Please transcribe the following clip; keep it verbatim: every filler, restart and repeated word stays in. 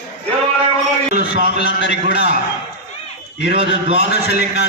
దేవాలయంలో స్వాములందరికీ కూడా ఈరోజు ద్వాదశ లింగాల.